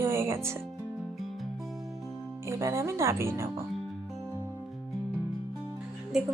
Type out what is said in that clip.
হয়ে গেছে। এবার আমি নামিয়ে নেব। দেখুন।